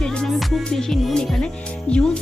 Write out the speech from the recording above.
সেই জন্য আমি খুব বেশি নুন এখানে ইউজ।